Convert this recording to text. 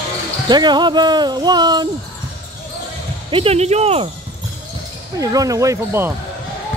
Take a hopper, one. Ethan, it's yours. You run away for ball.